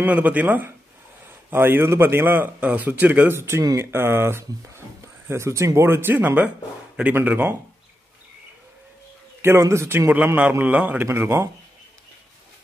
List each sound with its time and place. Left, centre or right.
0.0 s speech: right
9.6 s speech: right
10.1 s speech: right
11.1 s speech: right